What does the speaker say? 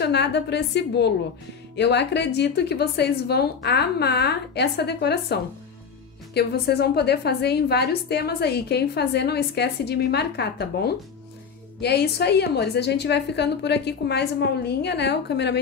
Apaixonada por esse bolo. Eu acredito que vocês vão amar essa decoração, porque vocês vão poder fazer em vários temas aí. Quem fazer, não esquece de me marcar, tá bom? E é isso aí, amores. A gente vai ficando por aqui com mais uma aulinha, né? O cameraman.